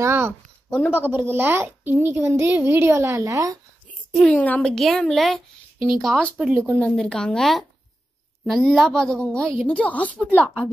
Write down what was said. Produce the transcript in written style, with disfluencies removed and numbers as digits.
ஒன்றும் பார்க்க போகிறதில்ல. இன்றைக்கி வந்து வீடியோலாம் இல்லை, நம்ம கேமில் இன்னைக்கு ஹாஸ்பிட்டலுக்கு கொண்டு வந்திருக்காங்க. நல்லா பார்த்துக்கோங்க. என்னது ஹாஸ்பிட்டலா?